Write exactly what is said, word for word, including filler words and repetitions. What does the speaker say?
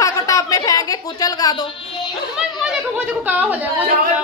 को टब में फेंक के कूचा लगा दो। वो देखो, वो देखो, कहाँ हो जाए, वो देखो।